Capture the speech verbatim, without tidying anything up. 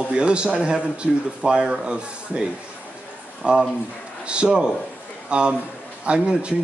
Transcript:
The Other Side of Heaven to The Fire of Faith. Um, so, um, I'm going to change.